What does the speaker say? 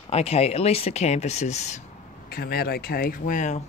Okay, at least the canvases come out okay. Wow.